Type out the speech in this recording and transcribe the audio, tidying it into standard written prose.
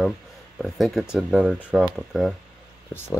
But I think it's another Tropica, just